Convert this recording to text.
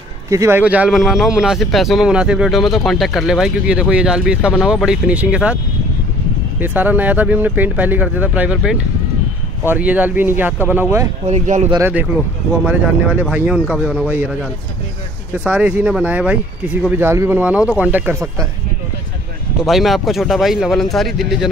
किसी भाई को जाल बनवाना हो मुनासिब पैसों में, मुनासिब रेटों में, तो कांटेक्ट कर ले भाई, क्योंकि ये देखो ये जाल भी इसका बना हुआ बड़ी फिनिशिंग के साथ। ये सारा नया था, अभी हमने पेंट पहले कर दिया था, प्राइमर पेंट। और ये जाल भी इन्हीं के हाथ का बना हुआ है। और एक जाल उधर है, देख लो, वो हमारे जानने वाले भाई हैं, उनका भी बना हुआ है ये रहा जाल। तो सारे इसी ने बनाए भाई। किसी को भी जाल भी बनवाना हो तो कांटेक्ट कर सकता है। तो भाई मैं आपका छोटा भाई लवल अंसारी, दिल्ली।